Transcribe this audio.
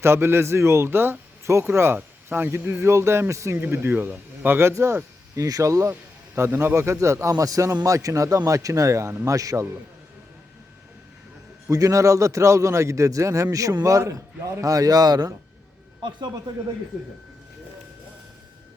Stabilize yolda çok rahat. Sanki düz yoldaymışsın gibi diyorlar. Bakacağız. İnşallah tadına bakacağız. Ama senin makinede makine yani maşallah. Bugün herhalde Trabzon'a gideceksin. Hem işin var. Yok, Yarın. Ha yarın. Aksabat'a kadar geçeceğim.